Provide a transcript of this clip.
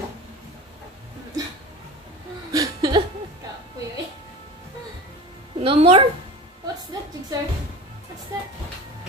Kapoy, oy. No more? What's that, Jigsaw? What's that?